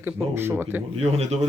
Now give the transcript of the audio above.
Порушувати. Його не доведеться.